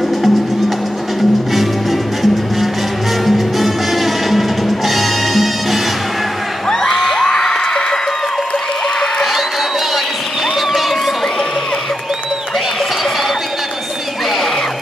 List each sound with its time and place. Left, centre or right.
1.5 s music: centre
6.9 s a sound: centre
7.2 s music: left